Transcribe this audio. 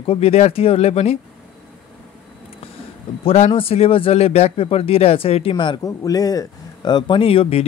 विद्यार्थीहरूले पनि पुरानो सिलेबस जसले ब्याक पेपर दिइरहेछ 80 मार्कको, उसले पनि यो भिडियो।